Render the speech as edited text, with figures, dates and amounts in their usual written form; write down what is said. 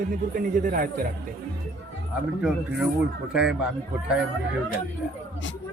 মেদিনীপুরকে নিজেদের আয়ত্তে রাখতে। আমি তো তৃণমূল কোথায়, আমি কোথায়, আমি নিজেও জানি না।